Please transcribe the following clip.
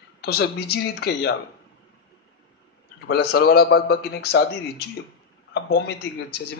તો સર, બીજી રીત કઈ આવે? પેલા સરવાળા બાદબાકીની એક સાદી રીત જોઈએ. આ ભૌમિતિક રીત છે.